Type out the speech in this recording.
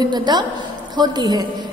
भिन्नता होती है।